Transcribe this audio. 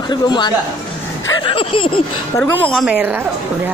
Baru gue mau kamera. Udah.